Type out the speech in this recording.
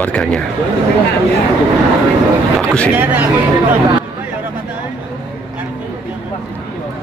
Harganya bagus ini.